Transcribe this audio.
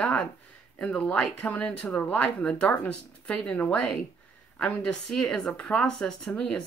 God and the light coming into their life and the darkness fading away. I mean, to see it as a process to me is